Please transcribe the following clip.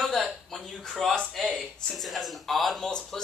Know that when you cross A, since it has an odd multiplicity,